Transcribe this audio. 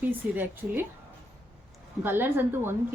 Piece ಇದೆ. Actually colours ಅಂತೂ ಒಂದು.